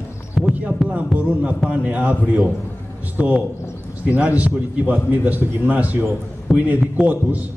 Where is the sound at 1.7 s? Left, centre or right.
Centre.